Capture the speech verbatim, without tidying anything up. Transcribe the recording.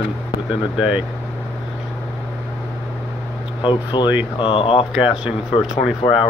Within a day. Hopefully, uh, off-gassing for twenty-four hours.